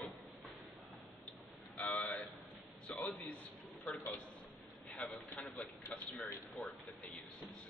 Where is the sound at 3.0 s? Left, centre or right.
Centre.